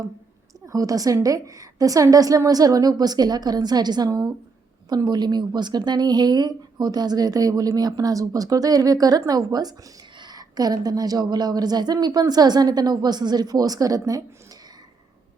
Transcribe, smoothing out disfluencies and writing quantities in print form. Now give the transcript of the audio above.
होता संडे, तर संडे असल्यामुळे सर्वांनी उपवास केला, कारण साची सानू पण बोलली मी उपवास करते आणि हे होते आज घरी, तर हे बोलले मी आपण आज उपवास करतो. एरवी करत नाही उपवास, कारण त्यांना जॉबला वगैरे जायचं. मी पण सहसा नाही त्यांना उपवासासाठी फोर्स करत नाही.